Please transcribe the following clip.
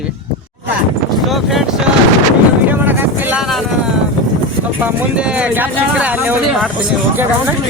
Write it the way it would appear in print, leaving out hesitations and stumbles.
So friends, video ಮಾಡೋಕ್ಕಾಗ್ತಿಲ್ಲ ನಾನು. ಸ್ವಲ್ಪ ಮುಂದೆ ಗ್ಯಾಪ್ ಸಿಕ್ಕರೆ ಅಲ್ಲಿ ಹೋಗಿ ಮಾಡ್ತೀನಿ. ಓಕೆ.